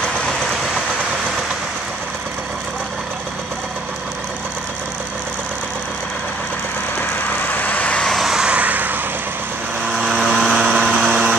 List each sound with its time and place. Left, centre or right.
7.4 s vehicle: left
8.2 s vehicle: centre
8.5 s vehicle: right
9.9 s vehicle: centre
10.5 s vehicle: centre
10.9 s a sound: centre